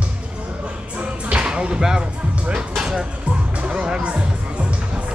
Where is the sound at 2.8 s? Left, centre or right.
Centre.